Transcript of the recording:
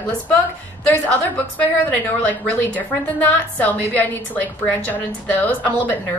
Douglas book. There's other books by her that I know are like really different than that, so maybe I need to like branch out into those. I'm a little bit nervous.